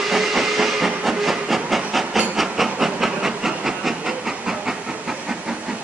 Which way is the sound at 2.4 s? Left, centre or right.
Centre.